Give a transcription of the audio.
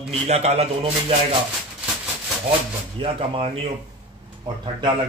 नीला काला दोनों मिल जाएगा। बहुत बढ़िया कमानी और ठड्डा लगा।